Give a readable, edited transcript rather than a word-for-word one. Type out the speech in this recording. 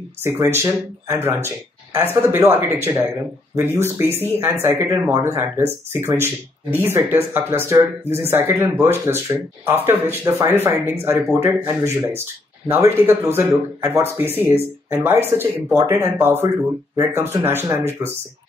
sequential, and branching. As per the below architecture diagram, we'll use spaCy and scikit-learn model handlers sequentially. These vectors are clustered using scikit-learn BERT clustering, after which the final findings are reported and visualized. Now we'll take a closer look at what spaCy is and why it's such an important and powerful tool when it comes to natural language processing.